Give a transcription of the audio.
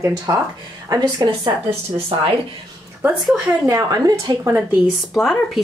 And talk. I'm just going to set this to the side. Let's go ahead now. I'm going to take one of these splatter pieces.